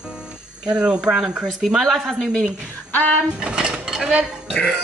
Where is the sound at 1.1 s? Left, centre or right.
Centre.